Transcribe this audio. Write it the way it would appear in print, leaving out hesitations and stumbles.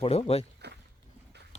પડે હો ભાઈ.